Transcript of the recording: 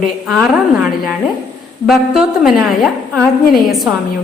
ആറാം നാളിലാണ് ഭക്തോത്തമനായ ആഞ്ജനേയ സ്വാമിയുടെ.